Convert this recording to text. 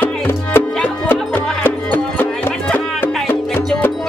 เจ้าผัวบ่ห่างบ่หมายมันทางใดแม่นจูผู้